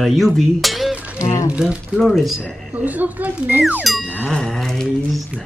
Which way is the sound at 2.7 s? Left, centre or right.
Right.